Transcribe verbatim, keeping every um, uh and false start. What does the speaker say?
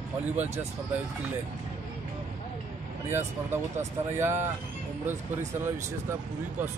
व्हॉलीबॉलच्या स्पर्धा आयोजित केलेल्या आहेत आणि या स्पर्धा होत असताना या उंब्रज परिसराला विशेषतः पूर्वीपासून.